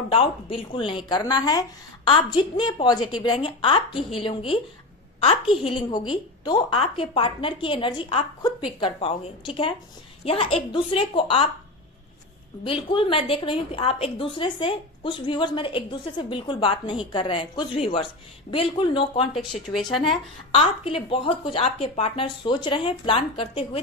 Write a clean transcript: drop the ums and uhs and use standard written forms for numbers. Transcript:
Doubt बिल्कुल नहीं करना है। आप जितने पॉजिटिव रहेंगे आपकी हीलिंग होगी तो आपके पार्टनर की एनर्जी आप खुद पिक कर पाओगे, ठीक है। यहाँ एक दूसरे को आप बिल्कुल, मैं देख रही हूँ कि आप एक दूसरे से, कुछ व्यूअर्स मेरे एक दूसरे से बिल्कुल बात नहीं कर रहे हैं, कुछ व्यूअर्स बिल्कुल no contact situation है। आपके लिए बहुत कुछ आपके पार्टनर सोच रहे हैं, प्लान करते हुए।